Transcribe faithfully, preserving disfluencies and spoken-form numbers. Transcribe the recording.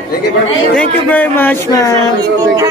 Thank you very much, ma'am.